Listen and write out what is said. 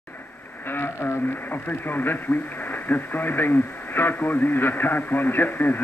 Official this week describing Sarkozy's attack on gypsies.